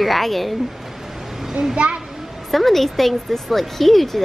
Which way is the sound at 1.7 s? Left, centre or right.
Right.